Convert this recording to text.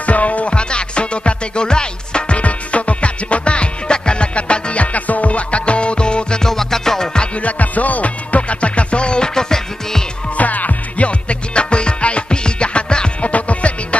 そう鼻くそのカテゴライズ、耳くその価値もない。だから語り明かそう、赤合同然の若造、はぐらかそうとか茶化そうとせずに、さあ寄ってきな VIP が話す音のセミナ。